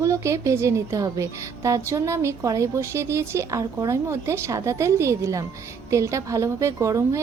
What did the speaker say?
গুলোকে ভেজে নিতে হবে। তার জন্য আমি কড়াই বসিয়ে দিয়েছি আর কড়াইয়ের মধ্যে সাদা তেল দিয়ে দিলাম। তেলটা ভালোভাবে গরম হয়ে